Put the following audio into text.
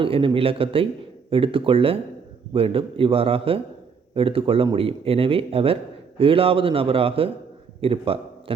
எனும் இலக்கத்தை எடுத்துக்கொள்ள வேண்டும். இவ்வாறாக எடுத்துக்கொள்ள முடியும். எனவே அவர் ஏழாவது நபராக இருப்பார்.